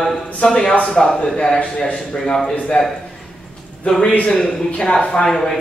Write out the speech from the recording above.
Something else about that actually I should bring up is that the reason we cannot find a way